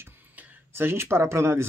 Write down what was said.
Se a gente parar para analisar